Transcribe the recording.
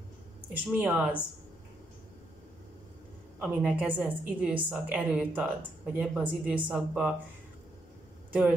És mi az, aminek ez az időszak erőt ad, vagy ebbe az időszakba.